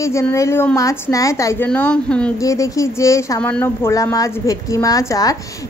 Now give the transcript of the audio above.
generally ও মাছ নেয়, তাই জন্য গিয়ে দেখি যে সামান্য ভোলা মাছ, ভেটকি মাছ আর